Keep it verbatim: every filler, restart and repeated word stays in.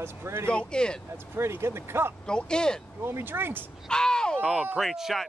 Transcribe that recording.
That's pretty. Go in. That's pretty. Get in the cup. Go in. You owe me drinks. Oh! Oh, great shot.